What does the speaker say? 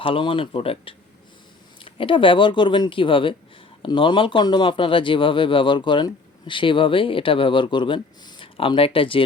ভালো মানের প্রোডাক্ট। এটা ব্যবহার করবেন কিভাবে? নর্মাল কন্ডোম আপনারা যেভাবে ব্যবহার করেন সেইভাবেই এটা ব্যবহার করবেন। আমরা একটা জেল।